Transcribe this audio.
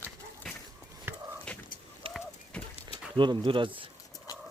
Dur oğlum dur az.